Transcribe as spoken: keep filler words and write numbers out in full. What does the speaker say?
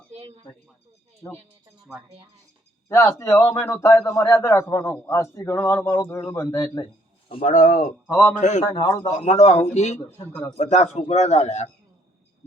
તે આજથી હવા મહિનો થાય તમારે યાદ રાખવાનો, આજથી ગણવાનો મારો દોયડો બંધ થાય એટલે અમારો હવા મહિનો થાય ને હારું દાડો અમારો આવતી દર્શન કરાવશે. બધા છોકરા જ આલ્યા.